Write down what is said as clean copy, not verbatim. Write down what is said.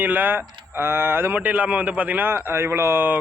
இல்லை. அது மட்டும் இல்லாமல் வந்து பார்த்திங்கன்னா இவ்வளோ.